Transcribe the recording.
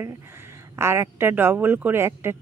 আর একটা ডবল করে একটা।